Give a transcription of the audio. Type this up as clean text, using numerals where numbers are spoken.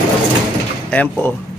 Ayan po.